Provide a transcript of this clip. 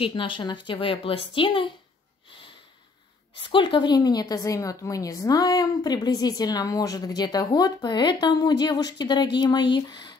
Наши ногтевые пластины. Сколько времени это займет, мы не знаем. Приблизительно, может, где-то год. Поэтому, девушки дорогие мои,